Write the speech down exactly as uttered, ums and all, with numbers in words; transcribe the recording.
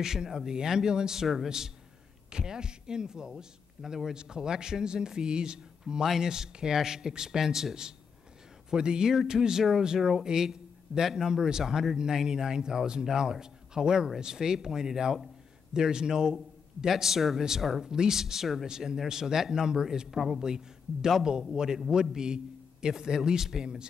Of the ambulance service, cash inflows, in other words, collections and fees minus cash expenses. For the year two thousand eight, that number is a hundred ninety-nine thousand dollars. However, as Faye pointed out, there's no debt service or lease service in there, so that number is probably double what it would be if the lease payments.